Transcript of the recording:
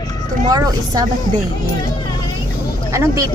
Tomorrow is Sabbath day. Anong date?